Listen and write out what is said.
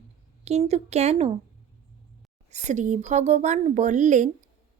কিন্তু কেন? শ্রী ভগবান বললেন,